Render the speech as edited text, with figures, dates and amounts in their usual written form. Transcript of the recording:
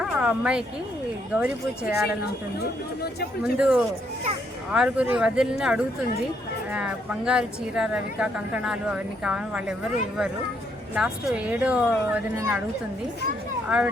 ఆ అమ్మాయికి గౌరీ పూజ చేయాలని ఉంటుంది. ముందు ఆరుగురి వదిలిని అడుగుతుంది, బంగారు చీర, రవిక, కంకణాలు అవన్నీ కావాలని. వాళ్ళు ఎవరు ఇవ్వరు. లాస్ట్ ఏడో వదినని అడుగుతుంది. ఆవిడ.